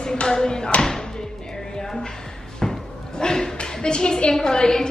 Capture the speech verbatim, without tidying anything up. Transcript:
And Carly and Austin Jaden area. The Chase and Carly and